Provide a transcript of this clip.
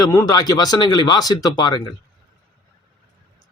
3 ஆகிய வசனங்களை வாசித்து பாருங்கள்.